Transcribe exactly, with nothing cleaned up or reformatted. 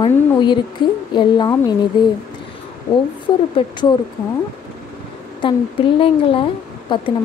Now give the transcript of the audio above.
மண் உயிர்க்கு எல்லாம் இனிது. ஒவ்வொரு பெற்றோருக்கும் தன் பிள்ளைங்களை பற்றின.